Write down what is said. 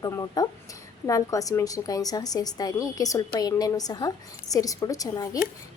Tomato, 4 ಹಸಿಮೆಣ್ಸಿನ್ಕಾಯಿನ ಸಹ ಸೇರಿಸ್ತಾ ಇದ್ದೀನಿ. ಇದಕ್ಕೆ ಸ್ವಲ್ಪ ಎಣ್ಣೆನೂ ಸಹ ಸೇರಿಸ್ಬಿಟ್ಟು ಚೆನ್ನಾಗಿ.